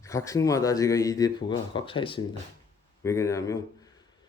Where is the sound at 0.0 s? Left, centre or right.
Centre.